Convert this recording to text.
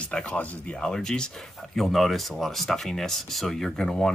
That causes the allergies. You'll notice a lot of stuffiness, so you're gonna want